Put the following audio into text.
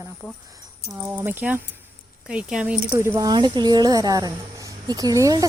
അപ്പോൾ ഓമയ്ക്ക കഴിക്കാൻ വേണ്ടിയിട്ട് ഒരുപാട് കിളികൾ വരാറുണ്ട്. ഈ കിളികളുടെ